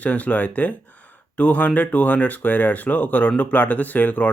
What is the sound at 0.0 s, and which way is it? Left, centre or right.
Speech, left.